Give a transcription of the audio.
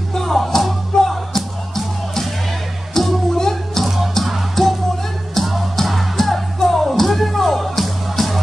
Let's go, hero!